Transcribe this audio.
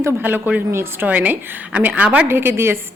ভালো করে মিক্সড হয় নাই। আমি আবার ঢেকে দিয়ে।